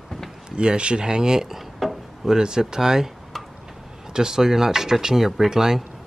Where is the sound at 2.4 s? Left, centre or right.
Centre.